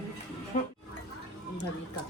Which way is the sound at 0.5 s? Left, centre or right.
Left.